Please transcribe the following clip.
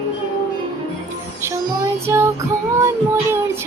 সময় যখন ময়ূর।